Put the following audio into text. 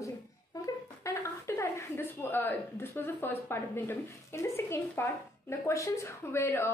Okay, and after that, this was the first part of the interview. In the second part, the questions were